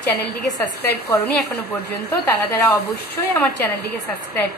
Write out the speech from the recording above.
চ্যানেলটিকে সাবস্ক্রাইব করোনি এখনো পর্যন্ত, তারা তারা অবশ্যই আমার চ্যানেলটিকে সাবস্ক্রাইব।